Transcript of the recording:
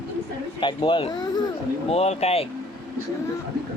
કાંઈક બોલ, બોલ કાંઈક.